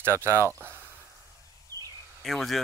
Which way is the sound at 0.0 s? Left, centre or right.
Right.